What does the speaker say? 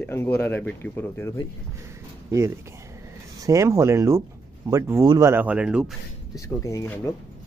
Angora rabbit के ऊपर होते हैं। तो भाई ये देखें, same Holland loop but wool वाला हॉलैंड लूप, जिसको कहेंगे हम लोग।